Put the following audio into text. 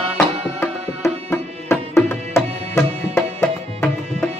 (no speech)